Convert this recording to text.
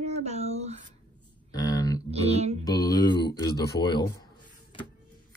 Bell. And blue is the foil.